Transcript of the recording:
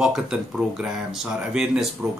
Walkathon programs or awareness programs.